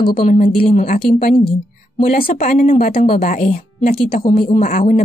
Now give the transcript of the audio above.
Bago pa man mandilim ang aking paningin, mula sa paanan ng batang babae, nakita ko may umaahon na.